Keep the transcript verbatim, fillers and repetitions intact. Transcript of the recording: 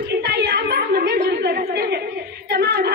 ईसाई आपस में मिलजुल कर रहते हैं। तमाम।